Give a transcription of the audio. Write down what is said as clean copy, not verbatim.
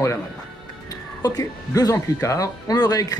Olam Haba. Ok, 2 ans plus tard, on me réécrit.